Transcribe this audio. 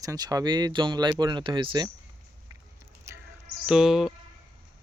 সবই জংলায় পরিণত হয়েছে। তো।